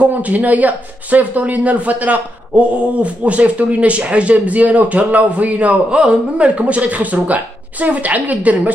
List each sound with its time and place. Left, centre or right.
0.0 s a woman's voice: right